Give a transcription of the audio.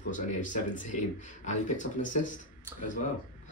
Of course, only age 17, and he picked up an assist as well.